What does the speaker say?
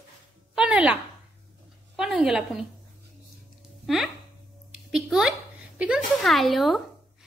କ'ଣ ହେଲା? କ'ଣ ହେଇଗଲା ପୁଣି? ପିକୁନ, ପିକୁନ, ସେ ହ୍ୟାଲୋ।